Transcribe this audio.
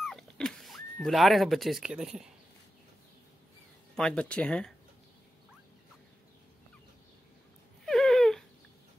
बुला रहे हैं सब बच्चे इसके, देखिए 5 बच्चे हैं।